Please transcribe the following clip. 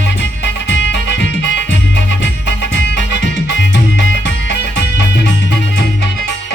(no speech)